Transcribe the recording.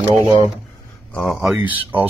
Granola. I'll use